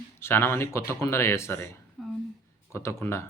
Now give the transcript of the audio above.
చాలా మంది కొత్త కుండలో చేస్తారు. అవును. కొత్త కుండ.